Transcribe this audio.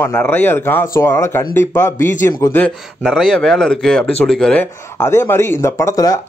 நிறைய இருக்கான். ஸோ அதனால் கண்டிப்பாக பிஜிஎம்க்கு வந்து நிறைய வேலை இருக்குது அப்படின்னு சொல்லியிருக்காரு. அதே மாதிரி இந்த படத்தில்